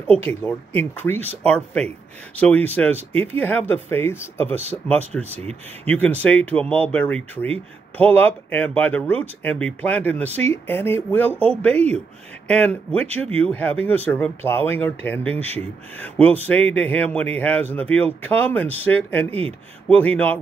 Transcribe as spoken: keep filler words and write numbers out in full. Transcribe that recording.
Okay, Lord, increase our faith. So he says, if you have the faith of a mustard seed, you can say to a mulberry tree, pull up and by the roots and be planted in the sea, and it will obey you. And which of you, having a servant plowing or tending sheep, will say to him when he has in the field, come and sit and eat? Will he not